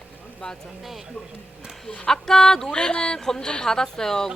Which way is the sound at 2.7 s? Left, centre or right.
Left.